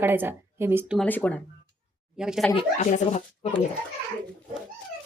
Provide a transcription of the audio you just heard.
काढायचा हे मी तुम्हाला शिकवणार. या कैचीच्या साहाय्याने आपल्याला सर्व भाग कट करून घ्यायचा.